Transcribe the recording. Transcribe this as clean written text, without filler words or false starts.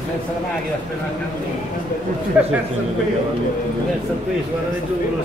Senza la macchina, aspetta la cantina. Questo è il segno dei cavalletti. Pensa questo, guarda giù.